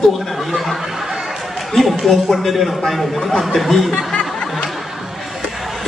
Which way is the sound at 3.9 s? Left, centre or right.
Left.